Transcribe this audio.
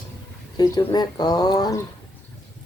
จุ๊บจุ๊บแม่ก่อน